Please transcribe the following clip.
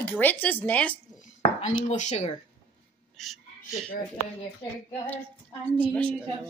Grits is nasty. I need more sugar. Sugar, sugar, sugar. I need some.